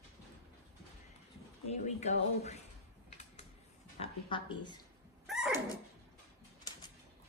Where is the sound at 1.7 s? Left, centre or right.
Left.